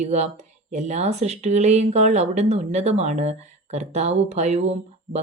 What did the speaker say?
എല്ലാ സൃഷ്ടികളെയും കാൾ അവിടുന്ന് ഉന്നതമാണ്. കർത്താവ് ഭയവും.